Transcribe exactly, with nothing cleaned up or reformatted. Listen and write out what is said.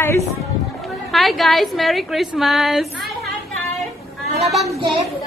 Guys. Hi guys, Merry Christmas. Hi, hi guys. Wala bang gift?